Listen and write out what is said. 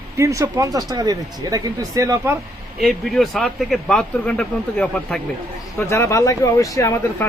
350 টাকা দিয়ে দিচ্ছি। এটা কিন্তু সেল অফার। এই ভিডিও ছাড়ার থেকে 72 ঘন্টা পর্যন্ত এই অফার থাকবে। তো যারা ভালো লাগে অবশ্যই আমাদের।